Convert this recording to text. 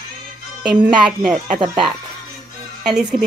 a magnet at the back. And these can be